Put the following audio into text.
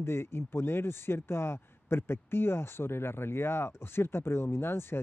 De imponer cierta perspectiva sobre la realidad o cierta predominancia.